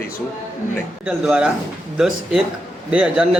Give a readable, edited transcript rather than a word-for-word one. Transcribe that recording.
દઈશું નહીં. હોસ્પિટલ દ્વારા 10/1/2000.